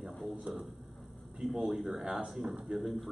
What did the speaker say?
Examples of people either asking or giving for.